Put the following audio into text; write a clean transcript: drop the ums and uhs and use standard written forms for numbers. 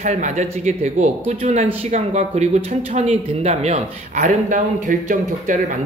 잘 맞아지게 되고 꾸준한 시간과 그리고 천천히 된다면 아름다운 결정 격자를.